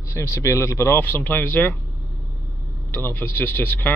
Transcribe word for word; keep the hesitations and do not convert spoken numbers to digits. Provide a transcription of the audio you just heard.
Seems to be a little bit off sometimes there. Don't know if it's just this car.